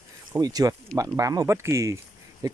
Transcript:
Có bị trượt, bạn bám vào bất kỳ cái.